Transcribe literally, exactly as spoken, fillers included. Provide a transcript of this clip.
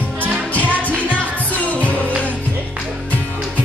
Dann kehrt die Nacht zurück.